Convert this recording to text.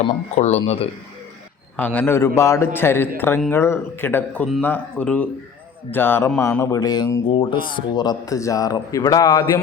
കൊള്ളുന്നത്. അങ്ങനെ ഒരുപാട് ചരിത്രങ്ങൾ കിടക്കുന്ന ഒരു ജാറമാണ് വെളിയങ്കോട് സൂറത്ത് ജാറം. ഇവിടെ ആദ്യം.